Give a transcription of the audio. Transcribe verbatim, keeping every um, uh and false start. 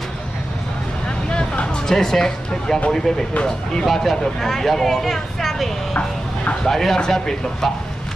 这生这鱼仔五你买袂著啊，批发价就毋鱼仔五。来，月亮虾饼两百。